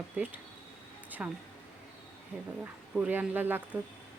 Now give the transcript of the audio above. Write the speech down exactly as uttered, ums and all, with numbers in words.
पीठ छान. हे बघा, पुऱ्यांना लागतं.